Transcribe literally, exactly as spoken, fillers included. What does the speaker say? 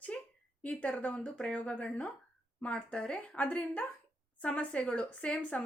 ಈ ಥರದ ಒಂದು ಪ್ರಯೋಗಗಳನ್ನ ಮಾಡ್ತಾರೆ. ಅದರಿಂದ ಸಮಸ್ಯೆಗಳು ಸೇಮ್ ಸಮಸ್ಯೆ.